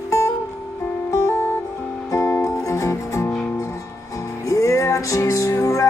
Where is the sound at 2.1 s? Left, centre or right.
Left.